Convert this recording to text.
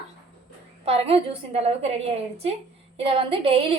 பாருங்கள், ஜூஸ் இந்த அளவுக்கு ரெடி ஆயிடுச்சு. இதை வந்து டெய்லி.